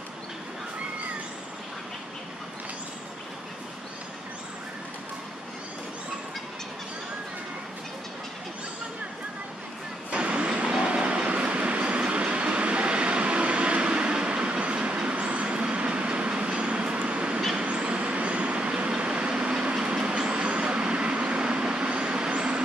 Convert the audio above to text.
(no speech)